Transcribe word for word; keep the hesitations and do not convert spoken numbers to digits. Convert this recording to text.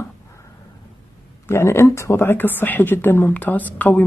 يعني أنت وضعك الصحي جدا ممتاز، قوي.